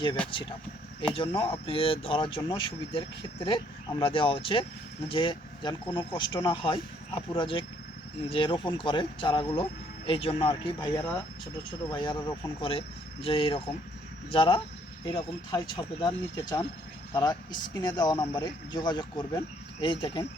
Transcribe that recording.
যে bag set, এই জন্য আপনি ধরার জন্য সুবিধার ক্ষেত্রে আমরা দেওয়া হচ্ছে যে যেন কোনো কষ্ট না হয় আপুরা যে যে রোপণ করে চারাগুলো, এই জন্য আর কি। ভাইয়ারা, ছোট ছোট ভাইয়ারা রোপণ করে যে এরকম। যারা এরকম থাই সফেদার নিতে চান তারা স্ক্রিনে দেওয়া নাম্বারে যোগাযোগ করবেন। এই দেখেন।